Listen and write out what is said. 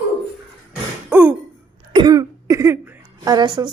Arasını.